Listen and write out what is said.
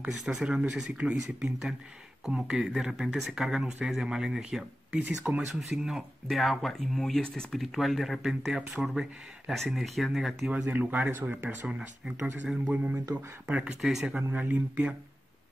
Que se está cerrando ese ciclo y se pintan como que de repente se cargan ustedes de mala energía. Piscis, como es un signo de agua y muy espiritual, de repente absorbe las energías negativas de lugares o de personas. Entonces es un buen momento para que ustedes se hagan una limpia.